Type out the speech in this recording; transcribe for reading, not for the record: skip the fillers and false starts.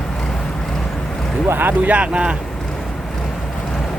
ถือว่าหาดูยากนะ